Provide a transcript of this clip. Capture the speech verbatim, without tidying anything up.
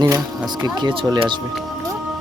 জানি না আজকে কে চলে আসবে।